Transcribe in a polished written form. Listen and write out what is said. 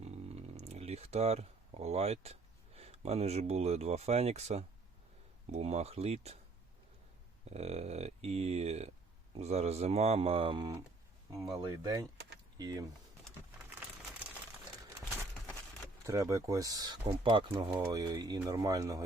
Ліхтар Olight. У мене вже були два Фенікса, був Махліт. І зараз зима, малий день, і треба якогось компактного і нормального.